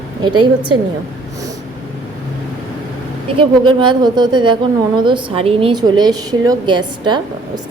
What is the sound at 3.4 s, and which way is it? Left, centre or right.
A woman's voice, right.